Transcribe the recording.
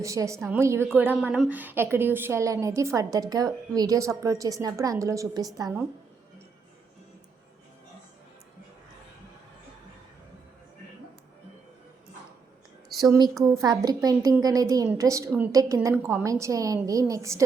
చేస్తాము. ఇవి కూడా మనం ఎక్కడ యూజ్ చేయాలి అనేది ఫర్దర్గా వీడియోస్ అప్లోడ్ చేసినప్పుడు అందులో చూపిస్తాను. సో మీకు ఫ్యాబ్రిక్ పెయింటింగ్ అనేది ఇంట్రెస్ట్ ఉంటే కింద కామెంట్ చేయండి. నెక్స్ట్.